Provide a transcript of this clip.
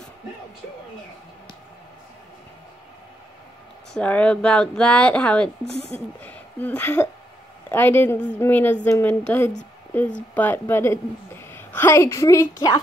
Now two are left. Sorry about that, how it's... I didn't mean to zoom into his butt, but it, like, recapped.